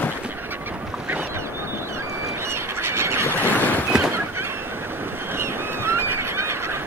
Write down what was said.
(no speech)